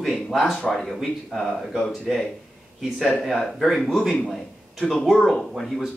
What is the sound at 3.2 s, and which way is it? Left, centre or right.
Speech, centre.